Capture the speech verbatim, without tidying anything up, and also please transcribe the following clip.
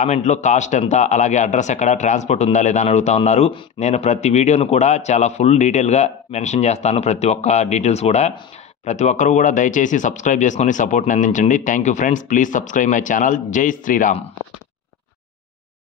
కామెంట్లో కాస్ట్ ఎంత, అలాగే అడ్రస్ ఎక్కడ, ట్రాన్స్పోర్ట్ ఉందా లేదా అని అడుగుతా ఉన్నారు. నేను ప్రతి వీడియోను కూడా చాలా ఫుల్ డీటెయిల్గా మెన్షన్ చేస్తాను, ప్రతి ఒక్క డీటెయిల్స్ కూడా. ప్రతి ఒక్కరూ కూడా దయచేసి సబ్స్క్రైబ్ చేసుకొని సపోర్ట్ని అందించండి. Thank you friends, please subscribe my channel. జై శ్రీరామ్.